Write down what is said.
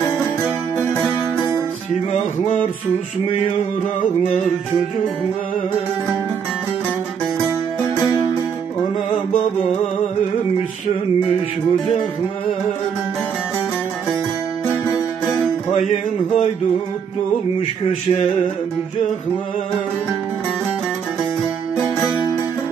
Silahlar susmuyor, ağlar çocuklar. Ana baba ölmüş sönmüş ocaklar. Hain haydut dolmuş köşe bucaklar.